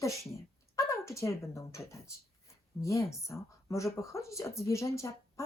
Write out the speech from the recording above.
Też nie. A nauczyciele będą czytać. Mięso może pochodzić od zwierzęcia.